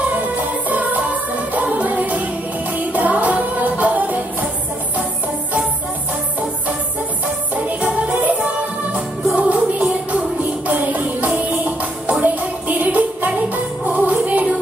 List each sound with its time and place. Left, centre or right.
0.1 s music: right
8.9 s music: right